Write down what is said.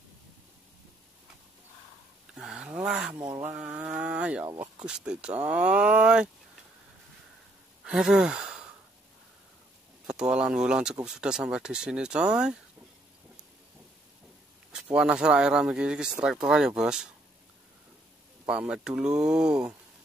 Alah, molah ya Allah Gusti coy. Aduh. Petualangan Wulan cukup sudah sampai di sini coy. Wis panas ra eram iki strike ya, Bos. Pamit dulu.